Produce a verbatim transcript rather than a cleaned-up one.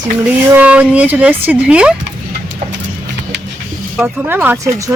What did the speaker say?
চিংড়িও নিয়ে চলে এসেছি ধুয়ে। প্রথমে মাছের ঝোল।